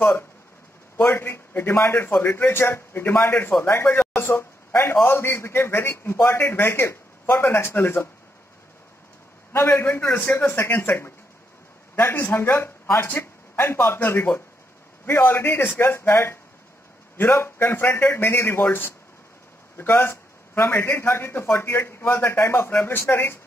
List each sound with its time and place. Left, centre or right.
0.9 s a man's voice: left
4.1 s a sound: left
5.0 s a man's voice: left
9.8 s a man's voice: left